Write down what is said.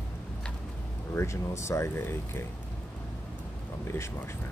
Original Saiga AK from the Izhmash family.